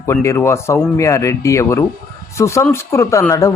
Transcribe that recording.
ಕೊಂಡಿರುವ ಸೌಮ್ಯ ರೆಡ್ಡಿಯವರು ಸುಸಂಸ್ಕೃತ.